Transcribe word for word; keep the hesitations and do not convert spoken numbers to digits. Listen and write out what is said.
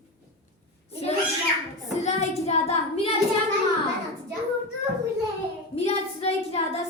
Sıra, sıra İkra'da. Miraç yapma. Ben atacağım. Vurdum bile. Miraç, sıra İkra'da.